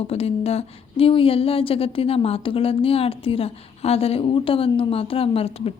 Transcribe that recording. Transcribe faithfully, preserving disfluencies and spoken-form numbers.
ಕೋಪದಿಂದ, ನೀವು ಎಲ್ಲ ಜಗತ್ತಿನ ಮಾತುಗಳನ್ನೇ ಆಡ್ತೀರಾ, ಆದರೆ ಊಟವನ್ನು ಮಾತ್ರ ಮರೆತುಬಿಡ್ತೀರಾ.